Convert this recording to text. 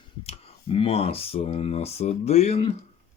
Маса у нас 1.